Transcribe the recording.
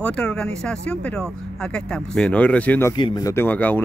Otra organización, pero acá estamos. Bien, hoy recibiendo a Quilmes, lo tengo acá uno.